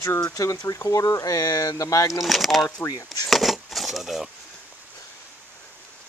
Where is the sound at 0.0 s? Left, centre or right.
Left.